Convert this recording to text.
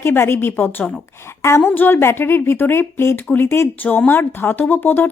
একেবারেই বিপজ্জনক। এমন জল ব্যাটারির ভিতরে প্লেটগুলিতে জমাট ধাতব পদার্থ।